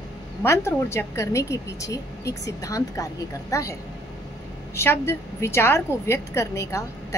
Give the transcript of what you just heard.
मंत्र और जप करने के पीछे एक सिद्धांत कार्य करता है। शब्द विचार को व्यक्त करने का।